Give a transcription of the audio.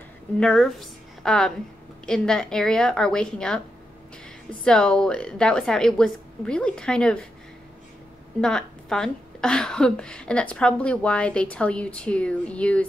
Nerves in that area are waking up. So that was how it was really kind of not fun. And that's probably why they tell you to use